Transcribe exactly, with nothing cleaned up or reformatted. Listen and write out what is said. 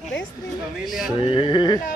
¿Ves, Trina? Sí.